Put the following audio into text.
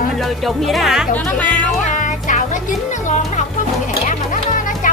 Mình lồi trụng vậy đó hả? Cho nó mau á. Xào nó chín nó ngon, nó không có mùi hẹ mà nó trong.